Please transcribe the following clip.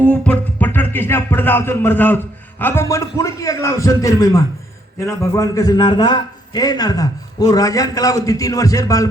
पटड किसन्या पड जावच, मर जावच। अब मन कुण की एकला संतेर महिमा। जना भगवान कच, नारदा, ए नारदा, ओ राजान कलागो 2-3 वर्षेर बाल।